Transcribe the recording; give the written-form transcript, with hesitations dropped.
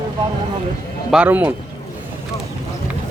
12 মন।